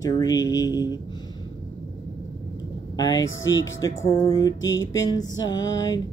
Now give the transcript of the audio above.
I seek Stocoro deep inside.